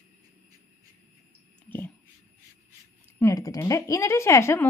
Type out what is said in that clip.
Okay, ഇങ്ങനെ എടുത്തിട്ടുണ്ട്. എന്നിട്ട് ശേഷം